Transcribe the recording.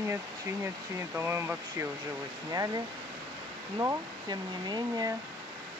Чинят, чинят, чинят. По-моему, вообще уже его сняли. Но, тем не менее,